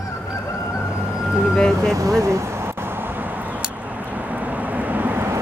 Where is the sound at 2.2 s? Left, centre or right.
Right.